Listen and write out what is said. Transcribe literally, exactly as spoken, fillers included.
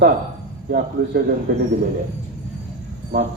या अकलूजच्या जनतेने दिलेले आहे. मागच्या.